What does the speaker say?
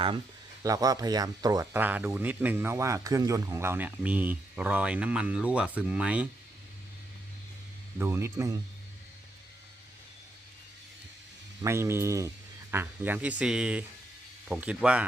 3เราก็พยายามตรวจตราดูนิดนึงนะว่าเครื่องยนต์ของเราเนี่ยมีรอยน้ำมันรั่วซึมไหม ดูนิดนึง ไม่มี อ่ะ อย่างที่ 4 ผมคิดว่า